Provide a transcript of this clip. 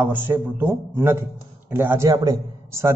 વર્ષે પૂરતું નથી. એટલે આજે આપણે.